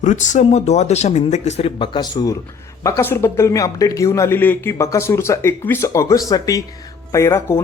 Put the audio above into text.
रुत्सम द्वादशम हिंद केसरी बकासूर. बकासूरबद्दल मी update घेऊन आलेली आहे की बकासूरचा 21 ऑगस्टसाठी पैरा कोण.